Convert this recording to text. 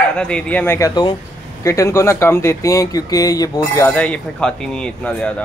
ज़्यादा दे दिया, मैं कहता हूँ किटन को ना कम देती हैं क्योंकि ये बहुत ज़्यादा है, ये फिर खाती नहीं है इतना ज़्यादा।